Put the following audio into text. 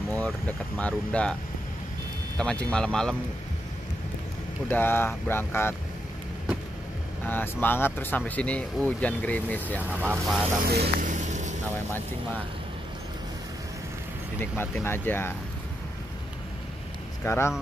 Timur dekat Marunda. Kita mancing malam-malam, udah berangkat semangat, terus sampai sini hujan gerimis, ya nggak apa-apa, tapi namanya mancing mah dinikmatin aja. Sekarang